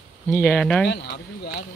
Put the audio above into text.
Như vậy là nó.